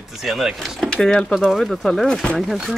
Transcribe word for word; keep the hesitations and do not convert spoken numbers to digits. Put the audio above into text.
Lite senare kanske. Ska jag hjälpa David att ta lös den kanske?